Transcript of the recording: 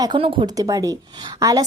এখনও ঘটতে পারে।